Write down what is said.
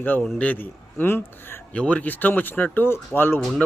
ఉండేది. ఎవరికి ఇష్టం వచ్చినట్టు వాళ్ళు.